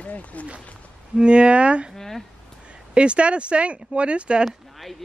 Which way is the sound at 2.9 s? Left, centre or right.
Right.